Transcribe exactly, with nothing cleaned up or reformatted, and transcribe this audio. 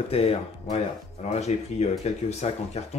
Terre, voilà. Alors là, j'ai pris quelques sacs en carton.